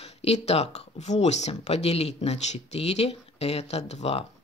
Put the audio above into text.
Итак, 8 поделить на 4 – это 2.